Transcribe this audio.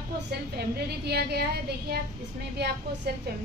आपको self embroidery दिया गया है। देखिए आप, इसमें भी आपको सेल्फ।